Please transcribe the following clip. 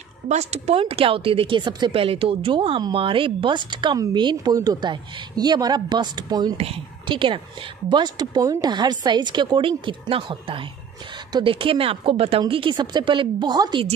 Bast point क्या होती है? देखिए सबसे पहले तो जो हमारे बस्ट का मेन पॉइंट होता है, ये हमारा बस्ट पॉइंट है, ठीक है ना। बस्ट पॉइंट हर साइज के अकॉर्डिंग कितना होता है, तो देखिए मैं आपको बताऊंगी कि सबसे पहले बहुत ईजी।